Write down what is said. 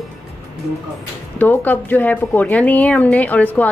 2 cup जो है पकौड़ियाँ ली हैं हमने और इसको।